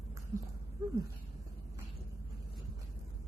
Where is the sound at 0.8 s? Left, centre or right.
Centre.